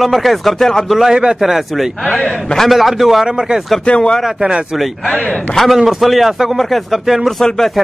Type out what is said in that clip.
Markay isqabteen Cabdulaahi baa tanaasulay. Maxamed Cabdi Waare markay isqabteen Waaraa tanaasulay. Maxamed Mursal iyo asagu markay isqabteen Mursal baa.